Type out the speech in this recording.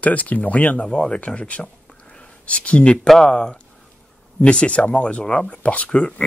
Qu'ils n'ont rien à voir avec l'injection. Ce qui n'est pas nécessairement raisonnable parce que